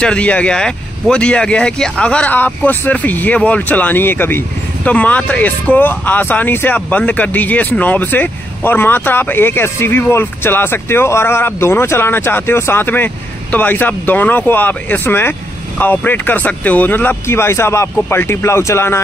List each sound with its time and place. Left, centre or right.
0.0 s speech: centre; by 18.9 s left